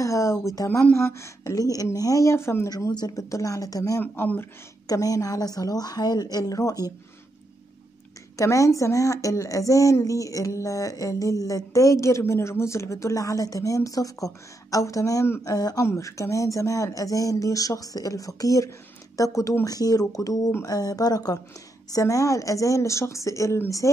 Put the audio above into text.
وتمامها للنهاية، فمن الرموز اللي بتدل على تمام أمر، كمان على صلاح حال الرائي. كمان سماع الأذان للتاجر من الرموز اللي بتدل على تمام صفقة أو تمام أمر. كمان سماع الأذان للشخص الفقير ده قدوم خير وقدوم بركة. سماع الأذان للشخص المسافر.